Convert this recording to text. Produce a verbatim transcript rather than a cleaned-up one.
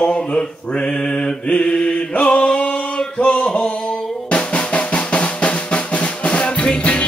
A friend in alcohol. I'm drinking.